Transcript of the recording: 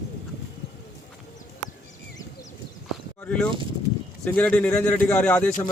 వర్యులు సింగిరెడ్డి నిరంజన్ రెడ్డి గారి ఆదేశం.